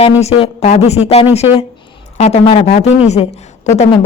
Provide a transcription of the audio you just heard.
છે, ભાભી સીતાની છે, આ તો મારા ભાભીની છે. તો તમે.